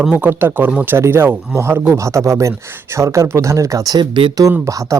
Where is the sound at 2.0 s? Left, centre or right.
Right.